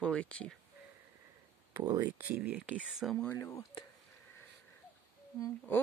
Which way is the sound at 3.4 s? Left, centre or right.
Left.